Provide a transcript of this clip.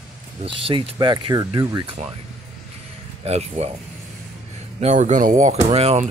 The seats back here do recline as well. Now we're going to walk around.